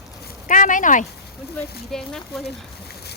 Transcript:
กล้าไหมหน่อย มันทำไมสีแดงน่ากลัวจัง